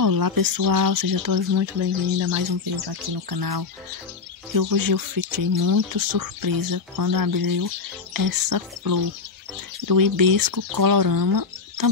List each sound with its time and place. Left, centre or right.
0.0 s speech: right
2.1 s bird: right
2.7 s speech: right